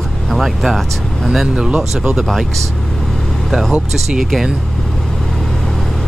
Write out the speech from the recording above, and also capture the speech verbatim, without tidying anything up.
I like that. And then there are lots of other bikes that I hope to see again.